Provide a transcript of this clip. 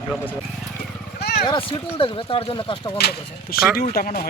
এরা শিডিউল দেখবে, তার জন্য কাজটা বন্ধ করেছে। তো শিডিউল টাঙানো।